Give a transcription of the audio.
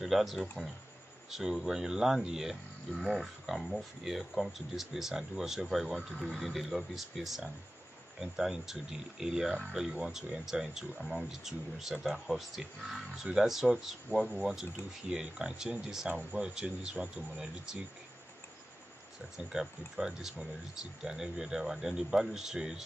So that's opening. So when you land here, you move. You can move here, come to this place and do whatever you want to do within the lobby space and enter into the area where you want to enter into among the two rooms that are upstairs. So that's what we want to do here. You can change this, and we're going to change this one to monolithic. So I think I prefer this monolithic than every other one. Then the balustrade.